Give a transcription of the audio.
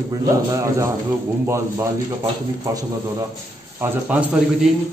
वृन्दहरूलाई आज हाम्रो घुम बालिका प्राथमिक पाठशालाद्वारा आज 5 तारिकको दिन।